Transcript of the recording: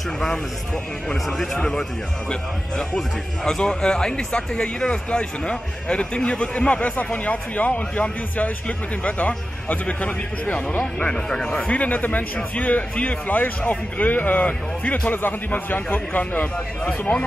Schön warm, es ist trocken und es sind richtig viele Leute hier. Also positiv. Also eigentlich sagt ja hier jeder das Gleiche, ne? Das Ding hier wird immer besser von Jahr zu Jahr und wir haben dieses Jahr echt Glück mit dem Wetter. Also wir können uns nicht beschweren, oder? Nein, auf gar keinen Fall. Viele nette Menschen, viel, viel Fleisch auf dem Grill, viele tolle Sachen, die man sich angucken kann. Bist du morgen